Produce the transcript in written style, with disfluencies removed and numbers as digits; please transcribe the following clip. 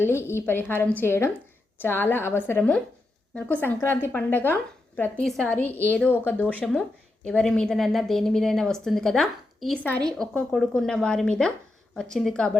ఈ పరిహారం చేయడం చాలా అవసరము. మనకు సంక్రాంతి పండగ ప్రతిసారి ఏదో ఒక దోషము ఎవరి మీదనైనా దేని మీదైనా వస్తుంది కదా. ఈసారి ఒక్క కొడుకున్న వారి మీద వచ్చింది కాబట్టి.